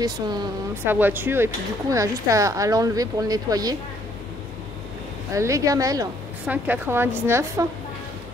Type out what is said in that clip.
Sa voiture et puis du coup on a juste à l'enlever pour le nettoyer. Les gamelles, 5,99.